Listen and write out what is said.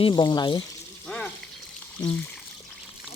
นี่บ่องไหล